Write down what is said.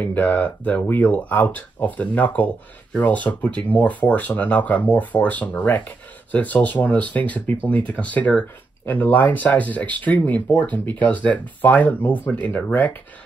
The wheel out of the knuckle, you're also putting more force on the knuckle and more force on the rack. So it's also one of those things that people need to consider. And the line size is extremely important because that violent movement in the rack